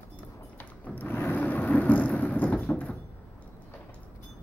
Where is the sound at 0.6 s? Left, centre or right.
Left.